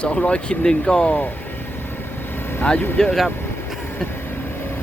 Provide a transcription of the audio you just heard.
200-1ก็ อายุเยอะครับ